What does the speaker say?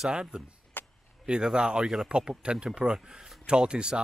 Inside them. Either that or you get a pop-up tent and put a toilet inside.